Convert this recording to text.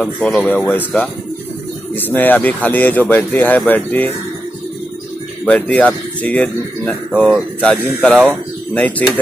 Solve हो गया हुआ इसका। इसमें अभी खाली है जो बैटरी है, बैटरी आप चाहिए तो चार्जिंग कराओ, नहीं चाहिए।